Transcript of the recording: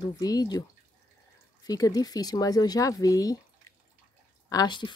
Do vídeo fica difícil, mas eu já vi haste.